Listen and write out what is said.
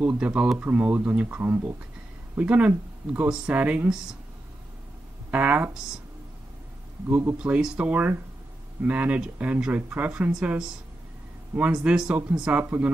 Developer mode on your Chromebook. We're gonna go Settings, Apps, Google Play Store, Manage Android Preferences. Once this opens up, we're gonna